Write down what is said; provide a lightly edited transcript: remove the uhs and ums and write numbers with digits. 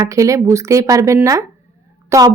খেলে বুঝতেই পারবেন না। তো।